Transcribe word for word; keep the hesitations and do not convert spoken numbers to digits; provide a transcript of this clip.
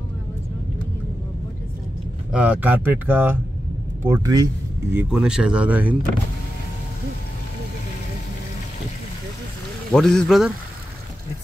Carpet का pottery. ये कौन है? शहजादा Hind. What is this, brother?